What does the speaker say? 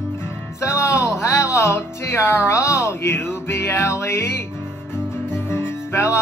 Hello, hello, Trouble. Spell.